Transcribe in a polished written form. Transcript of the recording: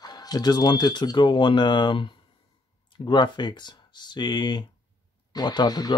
I just wanted to go on graphics, see what are the